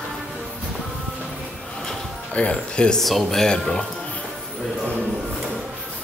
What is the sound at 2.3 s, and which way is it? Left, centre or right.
Speech, left.